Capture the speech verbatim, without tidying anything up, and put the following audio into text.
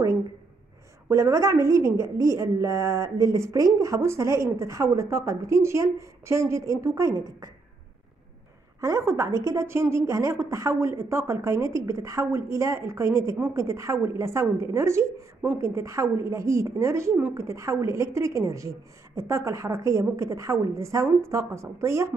ولما باجي اعمل leveling لل spring هبص الاقي ان بتتحول الطاقة ال potential changed into kinetic. هناخد بعد كده changing، هناخد تحول الطاقة ال kinetic بتتحول إلى ال kinetic، ممكن تتحول إلى sound energy، ممكن تتحول إلى heat energy، ممكن تتحول ل electric energy. الطاقة الحركية ممكن تتحول ل sound، طاقة صوتية.